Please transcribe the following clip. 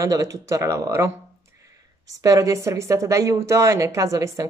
Dove tuttora lavoro. Spero di esservi stata d'aiuto e nel caso aveste